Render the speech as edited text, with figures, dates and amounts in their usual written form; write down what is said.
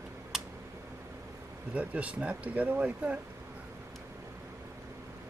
Does that just snap together like that?